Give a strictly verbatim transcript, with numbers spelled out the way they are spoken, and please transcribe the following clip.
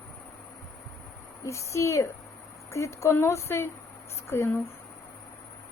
І всі квітконоси скинув.